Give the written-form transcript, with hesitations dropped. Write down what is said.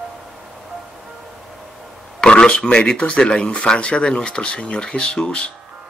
Por los méritos de la infancia de nuestro Señor Jesús.